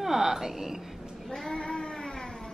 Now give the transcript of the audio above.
Hi.